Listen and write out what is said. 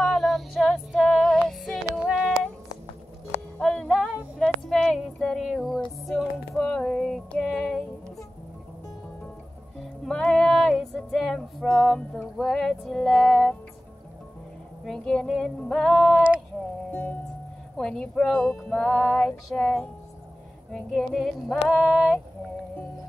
I'm just a silhouette, a lifeless face that you will soon forget. My eyes are dim from the words you left, ringing in my head when you broke my chest, ringing in my head.